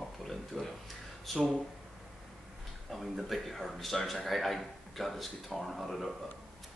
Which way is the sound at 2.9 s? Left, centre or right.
Centre.